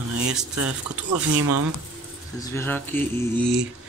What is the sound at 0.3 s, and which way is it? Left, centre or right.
Speech, centre.